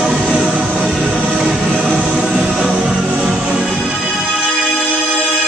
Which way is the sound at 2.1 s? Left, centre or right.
Centre.